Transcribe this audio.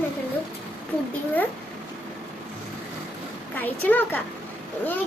Pudding കഴിച്ചു നോക്കാം. ഇനി.